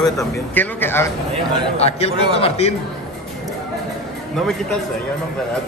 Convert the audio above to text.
También. ¿Qué es lo que...? A ver, aquí el compa Martín. No me quita el sueño, no, ¿verdad?